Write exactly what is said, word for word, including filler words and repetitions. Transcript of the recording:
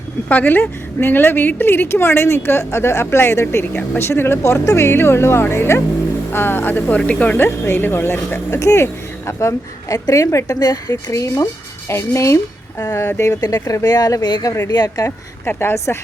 പകൽ നിങ്ങൾ വീട്ടിലിരിക്കുവാണെങ്കിൽ നിങ്ങൾക്ക് അത് അപ്ലൈ ചെയ്തിട്ടിരിക്കാം. പക്ഷേ നിങ്ങൾ പുറത്ത് വെയിൽ കൊള്ളുവാണെങ്കിൽ ആ, അത് പുരട്ടിക്കൊണ്ട് വെയിൽ കൊള്ളരുത്. ഓക്കെ, അപ്പം എത്രയും പെട്ടെന്ന് ഈ ക്രീമും എണ്ണയും ദൈവത്തിൻ്റെ കൃപയാൽ വേഗം റെഡിയാക്കാൻ കർത്താവ് സഹാ.